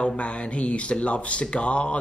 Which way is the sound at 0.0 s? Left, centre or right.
Left.